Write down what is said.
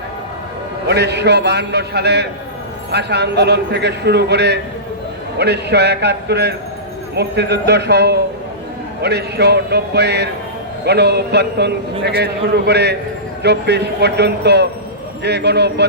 1952 সালের ভাষা আন্দোলন থেকে শুরু করে 1971-এর মুক্তিযুদ্ধ সহ 1990-এর গণ অভ্যুত্থান থেকে শুরু করে 24 পর্যন্ত যে গণ।